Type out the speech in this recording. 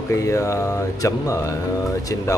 Cái chấm ở trên đầu.